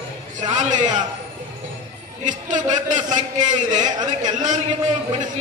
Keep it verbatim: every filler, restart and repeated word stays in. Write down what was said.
ಶಾಲೆಯ ಇಷ್ಟು ದೊಡ್ಡ ಸಂಖ್ಯೆ ಇದೆ, ಅದಕ್ಕೆಲ್ಲರಿಗೂ ಬಿಡಿಸಿ.